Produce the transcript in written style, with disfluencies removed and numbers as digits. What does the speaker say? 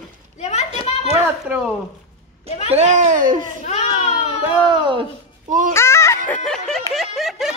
Levante, mamá. 4, 3, 2, 1.